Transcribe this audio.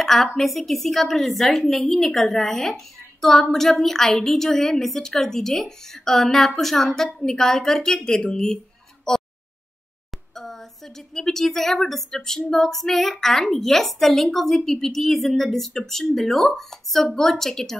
आप में से किसी का भी रिजल्ट नहीं निकल रहा है तो आप मुझे अपनी आईडी जो है मैसेज कर दीजिए, मैं आपको शाम तक निकाल करके दे दूंगी। और सो जितनी भी चीज़ें हैं वो डिस्क्रिप्शन बॉक्स में है, and yes, the link of the PPT is in the description below, so go check it out.